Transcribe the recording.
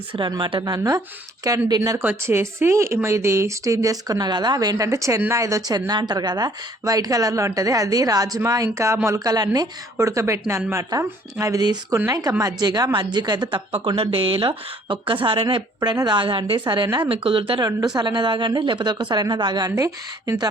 అనమాట నన్ను. కానీ డిన్నర్కి వచ్చేసి ఇది స్టీమ్ చేసుకున్నా కదా, అవి ఏంటంటే చెన్న, ఏదో చెన్న అంటారు కదా, వైట్ కలర్లో ఉంటుంది అది. రాజ్మా ఇంకా మొలకలన్నీ ఉడకబెట్టిన అనమాట, అవి తీసుకున్నా. ఇంకా మజ్జిగ అయితే తప్పకుండా డేలో ఒక్కసారైనా ఎప్పుడైనా తాగండి, సరేనా? మీకు కుదిరితే 2 సార్లైనా తాగండి, లేకపోతే ఒక్కసారైనా తాగండి. నేను.